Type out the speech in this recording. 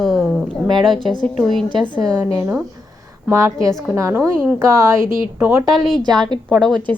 మెడ వచ్చేసి 2 ఇంచెస్ నేను మార్క్ చేసుకున్నాను. ఇంకా ఇది టోటల్లీ జాకెట్ పొడవు వచ్చేసి.